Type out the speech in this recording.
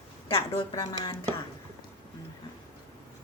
กะโดยประมาณค่ะ